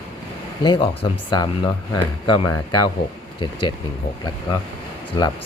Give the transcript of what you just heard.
เลขออกซ้ำๆเนาะก็มา 96 77 16 แล้วก็สำหรับ